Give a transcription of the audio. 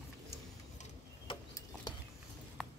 (no speech)